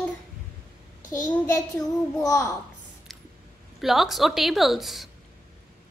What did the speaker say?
King the two blocks. Blocks or tables?